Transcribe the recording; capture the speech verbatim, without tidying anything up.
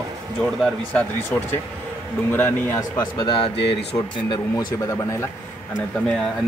જોરદાર વિશાળ રિસોર્ટ છે. ડુંગરાની આસપાસ બધા જે રિસોર્ટની અંદર રૂમો છે બધા બનાવેલા અને તમે.